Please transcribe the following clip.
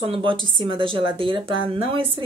Só não bote em cima da geladeira pra não esfriar.